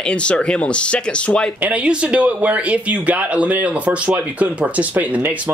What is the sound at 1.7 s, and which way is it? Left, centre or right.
Speech, centre.